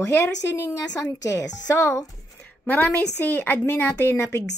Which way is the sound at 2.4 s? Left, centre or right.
Left.